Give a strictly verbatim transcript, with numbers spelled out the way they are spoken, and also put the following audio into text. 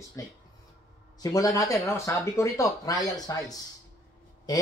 Display. Simulan natin, ano? Sabi ko rito, trial size.